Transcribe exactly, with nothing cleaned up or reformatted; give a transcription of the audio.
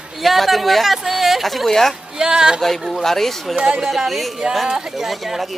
Nikmatin, Bu, Ya, terima ya. Kasih. Kasih, Bu, ya. Ya. Semoga Ibu laris, banyak dapat Ya, ya, laris, rezeki, ya kan? Ada umur Ya, ya, ya. ketemu lagi.